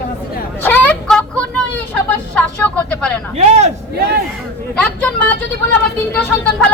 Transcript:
সে কখনোই সবার শাসক হতে পারে না। একজন মা যদি বলে আমার তিনটা সন্তান ভালো।